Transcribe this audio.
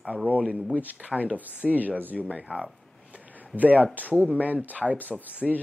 A role in which kind of seizures you may have. There are two main types of seizures.